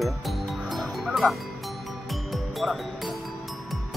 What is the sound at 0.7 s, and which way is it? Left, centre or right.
Music, centre.